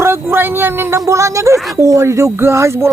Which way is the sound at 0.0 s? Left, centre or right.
Right.